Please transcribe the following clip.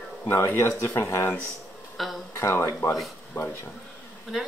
No, he has different hands. Oh. Kind of like Body-chan. Whenever.